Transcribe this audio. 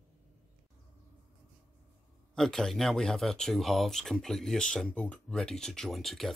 Okay, now we have our two halves completely assembled, ready to join together.